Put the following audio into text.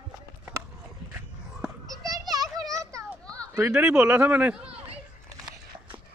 तो इधर ही बोला था मैंने।